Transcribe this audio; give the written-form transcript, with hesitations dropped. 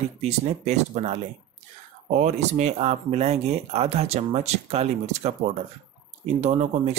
Piece लें, paste बना लें। और इसमें आप मिलाएंगे आधा चम्मच काली मिर्च का पाउडर। इन दोनों को मिक्स।